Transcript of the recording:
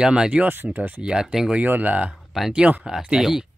Llama Dios, entonces ya tengo yo la panteón hasta ahí.